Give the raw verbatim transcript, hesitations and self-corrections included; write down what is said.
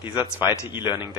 Dieser zweite E-Learning.